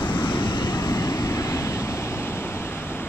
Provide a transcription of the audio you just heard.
(no speech)